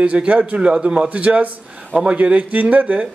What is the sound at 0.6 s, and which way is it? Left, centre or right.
A man's voice, right.